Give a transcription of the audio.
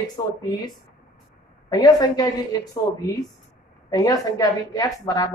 130, અહીંયા સંખ્યા છે 120, અહીંયા સંખ્યા આપી x બરાબર.